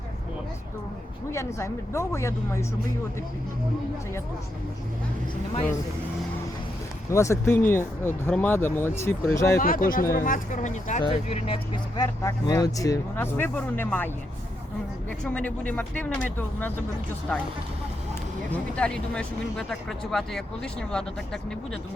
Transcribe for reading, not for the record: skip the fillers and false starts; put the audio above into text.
От, то, ну я не знаю, ми довго, я думаю, що ми його терпіти не будемо. Це я точно кажу, що немає сили. У вас активні от, громада, молодці, приїжджають на Громада, у нас кожне. громадська організація Звіринецький сквер, так, ми Молодці. активні. У нас вибору немає. Ну, якщо ми не будемо активними, то у нас заберуть останнє. Якщо Віталій думає, що він буде так працювати, як колишня влада, так не буде, тому.